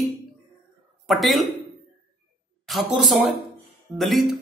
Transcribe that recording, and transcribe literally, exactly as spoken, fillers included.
Patel, Thakor Samaj, Dalit.